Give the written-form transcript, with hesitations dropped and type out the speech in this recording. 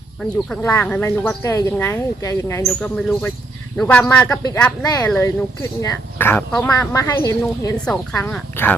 มันอยู่ข้างล่างเห็นไหมหนูว่าแกยังไง แกยังไงหนูก็ไม่รู้ว่าหนูว่ามากับปิกอัพแน่เลยหนูคิดเงี้ย ครับ เขามาให้เห็นหนูเห็นสองครั้งอ่ะ ครับ